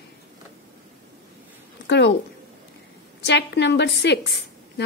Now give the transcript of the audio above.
Crow. Check number 6.